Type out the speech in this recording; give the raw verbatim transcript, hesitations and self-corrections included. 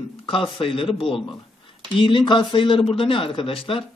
Katsayıları bu olmalı. İ'nin katsayıları burada ne arkadaşlar?